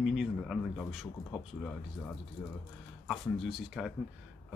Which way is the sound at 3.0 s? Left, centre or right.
Centre.